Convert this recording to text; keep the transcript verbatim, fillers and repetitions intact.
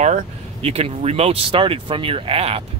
You can remote start it from your app.